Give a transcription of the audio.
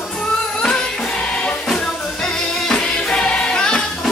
One foot on the land.